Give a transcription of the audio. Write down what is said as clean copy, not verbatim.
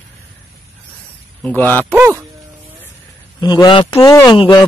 Ang gwapo. Ang gwapo, ang gwapo.